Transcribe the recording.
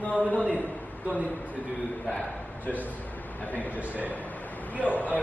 No, we don't need to do that. Just, I think just say, yo.